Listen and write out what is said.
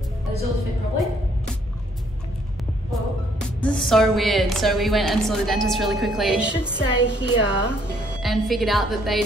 Those all fit properly. This is so weird. So we went and saw the dentist really quickly. It should say here. And figured out that they